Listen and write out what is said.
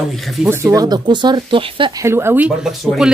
بصوا واخده كسر تحفة حلو قوي. وكل.